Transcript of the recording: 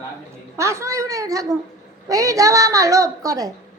પાછું એવું નહીં થાકું, એ દવામાં લોભ કરે.